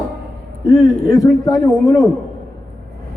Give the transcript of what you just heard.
이 예술단이 오면은.